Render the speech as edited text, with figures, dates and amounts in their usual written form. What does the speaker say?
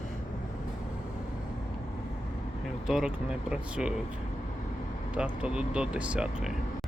Вівторок не працюють. Так, то до 10.